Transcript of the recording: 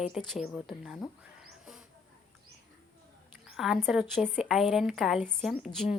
అయితే చేయబోతున్నాను. ఆన్సర్ వచ్చేసి iron, calcium, zinc.